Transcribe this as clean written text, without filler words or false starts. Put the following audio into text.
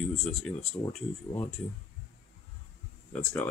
Use this in the store too if you want to. That's got